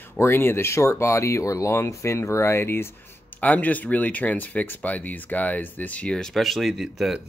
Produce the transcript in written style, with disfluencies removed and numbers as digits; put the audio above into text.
or any of the short body or long fin varieties. I'm just really transfixed by these guys this year, especially the